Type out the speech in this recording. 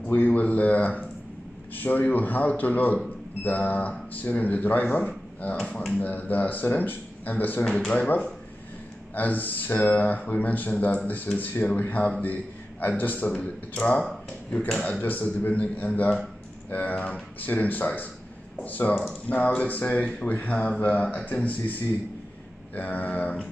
We will show you how to load the syringe driver, the syringe and the syringe driver. As we mentioned that this is here we have the adjustable trap. You can adjust it depending on the syringe size. So now let's say we have a 10 cc.